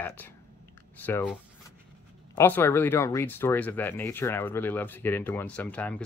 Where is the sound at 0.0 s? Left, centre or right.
Centre.